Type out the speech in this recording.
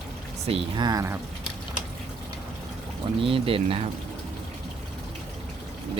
4 5 นะครับ วันนี้เด่นนะครับ